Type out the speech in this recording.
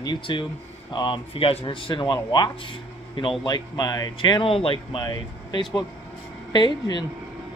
YouTube. If you guys are interested and want to watch, you know, like my channel, like my Facebook page, and